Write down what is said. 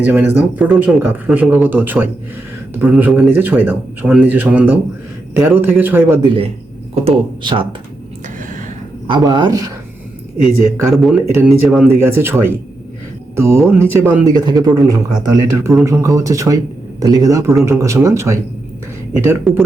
নিচে মাইনাস দাও। প্রোটন সংখ্যা কত? 6। তো প্রোটন সংখ্যা নিচে 6 দাও, সমান নিচে সমান দাও। 13 থেকে 6 বাদ দিলে কত? 7। আবার এই যে কার্বন, এটার নিচে বাম দিকে আছে 6, তো নিচে বাম দিকে থাকে প্রোটন সংখ্যা, তাহলে এটার প্রোটন সংখ্যা হচ্ছে 6, তাহলে লিখে দাও প্রোটন সংখ্যা সমান 6। এটার উপরে।